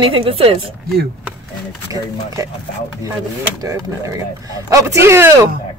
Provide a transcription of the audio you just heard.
Do you think this is? You. And it's very much about the How the fuck do I open it? There we go. Oh, it's you!